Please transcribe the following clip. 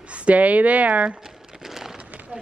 Stay there.